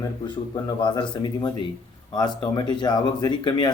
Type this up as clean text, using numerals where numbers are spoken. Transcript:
कृषी उत्पन्न बाजार समितीमध्ये आज टोमॅटोची आवक जरी कमी.